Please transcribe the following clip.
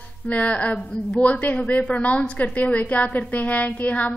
बोलते हुए, प्रोनाउंस करते हुए क्या करते हैं कि हम।